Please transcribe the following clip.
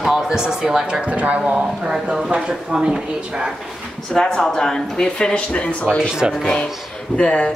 All of this is the electric, the drywall, or the electric, plumbing, and HVAC. So that's all done. We had finished the insulation and then the